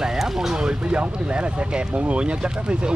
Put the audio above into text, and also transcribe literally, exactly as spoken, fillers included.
Lẻ mọi người, bây giờ không có tiền lẻ là sẽ kẹp mọi người nha, chắc Cát Thy sẽ.